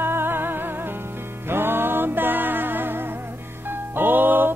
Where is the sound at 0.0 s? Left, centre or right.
Right.